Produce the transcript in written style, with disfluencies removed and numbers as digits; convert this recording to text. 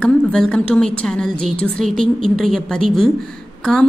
Welcome to my channel Jeju's writing. இன்றைய பதிவு காம.